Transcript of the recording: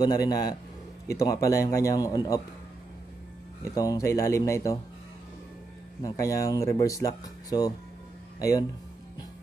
Ko na rin na ito nga pala yung kanyang on off. Itong sa ilalim na ito ng kanyang reverse lock. So ayun.